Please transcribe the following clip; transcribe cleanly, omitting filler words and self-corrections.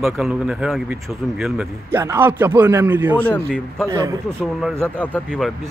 Bakanlığı'na herhangi bir çözüm gelmedi. Yani altyapı önemli diyorsunuz. Önemli. Pazar bütün sorunları zaten altyapı var. Biz